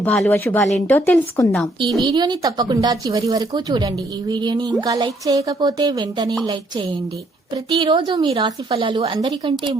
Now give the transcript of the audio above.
శుభాలు అశుభాలేంటో తెలుసుకుందాం. ఈ వీడియోని తప్పకుండా చివరి వరకు చూడండి. ఈ వీడియోని ఇంకా లైక్ చేయకపోతే వెంటనే లైక్ చేయండి. ప్రతిరోజు మీ రాశి ఫలాలు అందరికంటే